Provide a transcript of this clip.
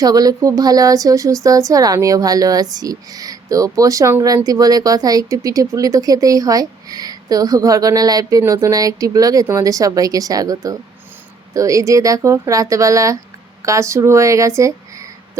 সকলে খুব ভালো আছো, সুস্থ আছো, আর আমিও ভালো আছি। তো পৌষ সংক্রান্তি বলে কথা, একটু পিঠে পুলি তো খেতেই হয়। তো ঘরকন্না লাইফের নতুন একটি ব্লগে তোমাদের সবাইকে স্বাগত। তো এই যে দেখো, রাতেবেলা কাজ শুরু হয়ে গেছে।